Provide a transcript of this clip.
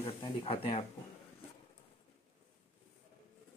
करते हैं, दिखाते हैं आपको।